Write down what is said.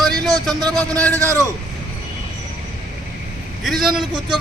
చంద్రబాబు నాయుడు గారు గిరిజనులకు ఉద్యోగ.